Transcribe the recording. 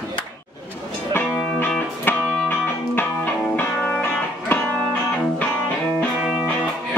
(no speech)